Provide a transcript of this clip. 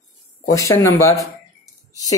Question number 6.